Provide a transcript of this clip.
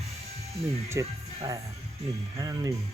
178151